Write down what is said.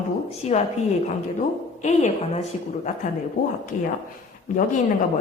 C와 B의 관계도 A에 관한 식으로 나타내고 할게요. 여기 있는 거.